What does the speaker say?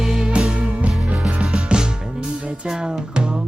เป็นพระเจ้าของ